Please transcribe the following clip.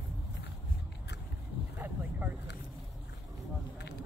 That's like Carson.